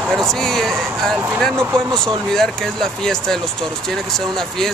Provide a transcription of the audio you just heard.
Pero sí, al final no podemos olvidar que es la fiesta de los toros, tiene que ser una fiesta.